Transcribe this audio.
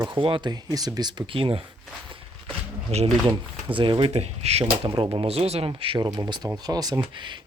Рахувати і собі спокійно вже людям заявити, що ми там робимо з озером, що робимо з таунхаусом.